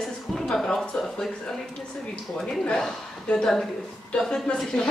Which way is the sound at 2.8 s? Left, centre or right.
Centre.